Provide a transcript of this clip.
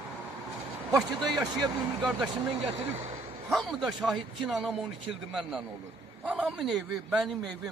Bakıda yaşaya bilmir, qardaşından gətirib, hamı da şahid ki, anam 12 ildir mənlə olur. Anamın evi, mənim evim.